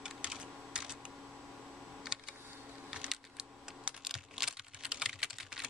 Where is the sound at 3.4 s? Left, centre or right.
Centre.